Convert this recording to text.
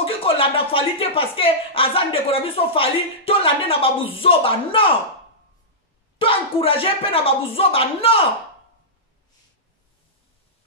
Tokoki kolanda Fally te parce que aza ndeko na biso Fally, tolande na babuzoba, non. To encourage mpe na babuzoba, non.